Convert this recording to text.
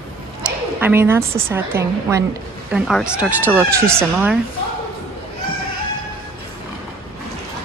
I mean, that's the sad thing when art starts to look too similar.